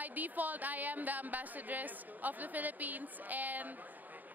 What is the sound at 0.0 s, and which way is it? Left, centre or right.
Speech, right.